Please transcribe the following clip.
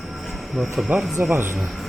Bo to bardzo ważne.